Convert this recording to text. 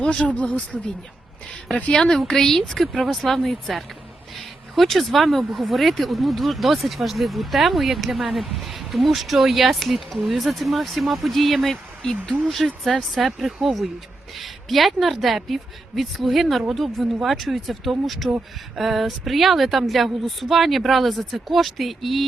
Божого благословіння. Парафіяни Української православної церкви. Хочу з вами обговорити одну досить важливу тему, як для мене, тому що я слідкую за цими всіма подіями і дуже це все приховують. П'ять нардепів від «Слуги народу» обвинувачуються в тому, що сприяли там для голосування, брали за це кошти і.